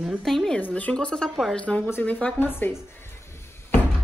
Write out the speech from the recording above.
Não tem mesmo. Deixa eu encostar essa porta, senão não consigo nem falar com vocês.